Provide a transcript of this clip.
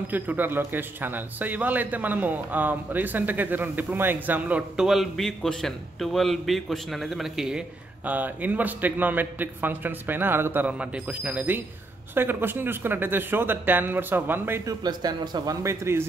To Tutor Lokesh channel. So ఇవాళ అయితే మనము రీసెంట్గా జరిగిన డిప్లొమా ఎగ్జామ్లో 12B question అనేది మనకి inverse trigonometric functions పైన అడుగుతారన్నమాట ఈ క్వశ్చన్ అనేది. సో ఇక్కడ క్వశ్చన్ చూసుకున్నట్టయితే show the tan inverse of 1/2 plus tan inverse of 1/3 is